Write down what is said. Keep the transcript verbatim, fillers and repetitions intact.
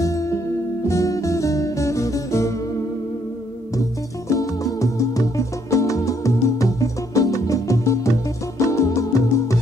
(no speech)